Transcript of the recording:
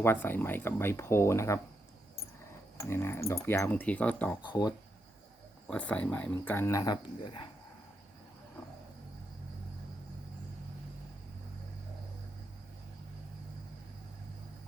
วัดสายไหมกับใบโพนะครับ เนี่ยนะดอกยาวบางทีก็ต่อโค้ด วัดสายไหมเหมือนกันนะครับเดี๋ยว